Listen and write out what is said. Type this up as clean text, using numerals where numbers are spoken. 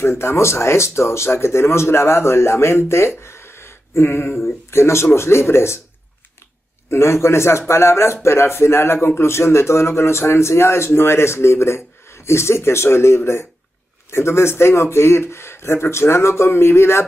Enfrentamos a esto, o sea, que tenemos grabado en la mente que no somos libres. No es con esas palabras, pero al final la conclusión de todo lo que nos han enseñado es: no eres libre. Y sí que soy libre. Entonces tengo que ir reflexionando con mi vida.